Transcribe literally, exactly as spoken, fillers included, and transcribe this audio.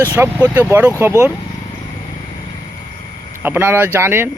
সব করতে বড় খবর আপনারা জানেন।